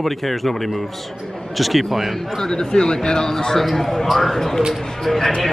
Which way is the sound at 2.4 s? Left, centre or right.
Left.